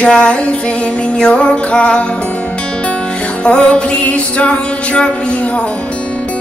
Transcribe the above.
Driving in your car. Oh, please don't drop me home.